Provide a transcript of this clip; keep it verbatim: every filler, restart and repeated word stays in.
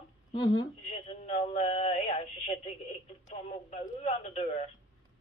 Mhm. Ze zegt, en dan, eh, ja, ze zegt, ik, ik kwam ook bij u aan de deur.